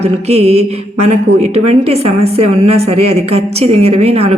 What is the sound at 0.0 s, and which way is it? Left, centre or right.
A woman's voice, right.